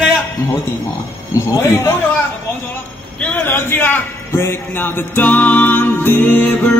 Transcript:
唔好掂我啊！唔好掂。講咗啊！講咗啦，叫咗兩次啦。 Break now the dawn, liberate.